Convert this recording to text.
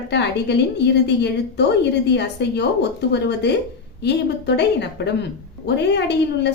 அடிகளின் இறுதி எழுத்தோ இறுதி அசையோ ஒத்து வருவது இயைபுத்தொடை எனப்படும். ஒரே அடியில் உள்ள